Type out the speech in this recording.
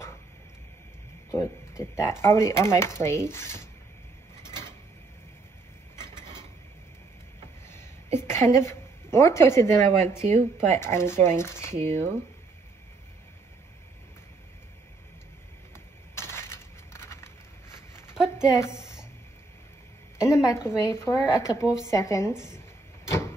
So I did that already on my plate. It's kind of more toasted than I want to, but I'm going to put this in the microwave for a couple of seconds.